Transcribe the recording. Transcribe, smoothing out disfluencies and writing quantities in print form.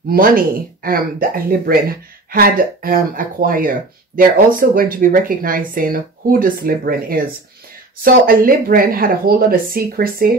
Money that a Libran had acquired. They're also going to be recognizing who this Libran is. So a Libran had a whole lot of secrecy.